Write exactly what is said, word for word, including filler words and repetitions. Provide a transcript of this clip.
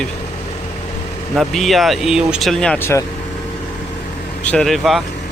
Nabija i uszczelniacze przerywa.